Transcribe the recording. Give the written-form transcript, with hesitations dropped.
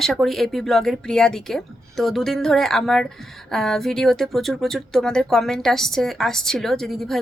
আশা করি এপি ব্লগের প্রিয়াদিকে। তো দুদিন ধরে আমার ভিডিওতে প্রচুর প্রচুর তোমাদের কমেন্ট আসছিল যে দিদিভাই।